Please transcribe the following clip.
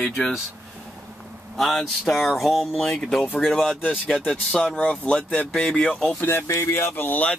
Pages. OnStar, HomeLink. Don't forget about this. You got that sunroof. Let that baby open that baby up and let